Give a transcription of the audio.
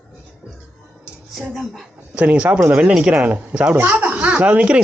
சரிதான்ப்பா. சரி, நீங்கள் சாப்பிடுங்க. வெளில நிற்கிறேன் நான். சாப்பிடுங்க. நான் நிற்கிறேன்.